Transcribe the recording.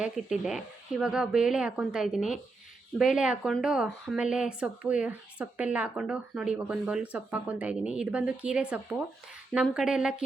ಇಟ್ಟಿದ್ದೆ. ಇವಾಗ ಬೇಳೆ ಹಾಕ್ಕೊತಾ ಇದ್ದೀನಿ. ಬೇಳೆ ಹಾಕ್ಕೊಂಡು ಆಮೇಲೆ ಸೊಪ್ಪೆಲ್ಲ ಹಾಕ್ಕೊಂಡು ನೋಡಿ, ಇವಾಗ ಒಂದು ಬೌಲ್ ಸೊಪ್ಪು ಹಾಕ್ಕೊತಾ ಇದ್ದೀನಿ. ಇದು ಬಂದು ಕೀರೆ ಸೊಪ್ಪು. ನಮ್ಮ ಕಡೆ ಎಲ್ಲ.